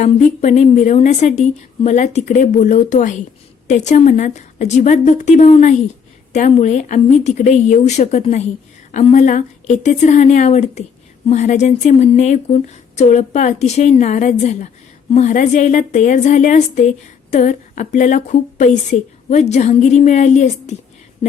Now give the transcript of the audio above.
दांभिकपणे मिरवण्यासाठी मला तिकडे बोलवतो आहे. त्याच्या मनात अजिबात भक्तिभाव नाही. त्यामुळे आम्ही तिकडे येऊ शकत नाही. आम्हाला येथेच राहणे आवडते. महाराजांचे म्हणणे ऐकून चोळप्पा अतिशय नाराज झाला. महाराज यायला तयार झाले असते तर आपल्याला खूप पैसे व जहांगिरी मिळाली असती.